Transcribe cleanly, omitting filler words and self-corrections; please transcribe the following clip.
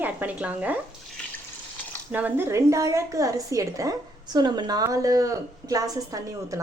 Add பண்ணிக்கலாங்க. நான் வந்து 2 அழகு அரிசி எடுத்தேன். ஸோ நம்ம 4 கிளாஸஸ் தண்ணி ஊற்றலாம்.